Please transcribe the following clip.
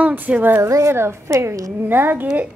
To a little furry nugget.